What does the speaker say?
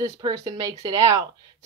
This person makes it out.